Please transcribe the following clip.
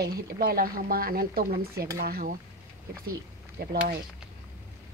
ງເຮັດຮຽບຮ້ອຍແລ້ວ ເຮົາມາອັນນັ້ນຕົ້ມແລ້ວມັນເສຍເວລາເຮົາ ເຮັດຊີ້ ຮຽບຮ້ອຍ.